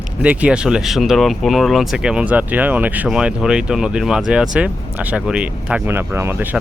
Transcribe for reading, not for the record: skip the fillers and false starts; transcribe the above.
দেখি আসলে সুন্দরবন 15 লঞ্চে কেমন যাত্রী হয়। অনেক সময় ধরেই তো নদীর মাঝে আছে, আশা করি থাকবেন আপনারা আমাদের সাথে।